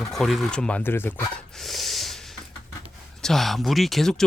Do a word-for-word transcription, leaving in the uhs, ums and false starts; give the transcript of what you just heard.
거리를 좀 만들어야 될 것 같아요. 자, 물이 계속적으로.